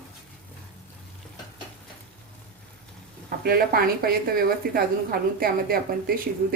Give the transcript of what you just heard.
आपल्याला पाणी पाहिजे तर व्यवस्थित अजून घालून त्यामध्ये आपण ते शिजू.